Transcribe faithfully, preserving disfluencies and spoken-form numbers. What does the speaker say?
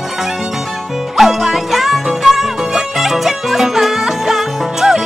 Wawallanta kutichimuspaqa.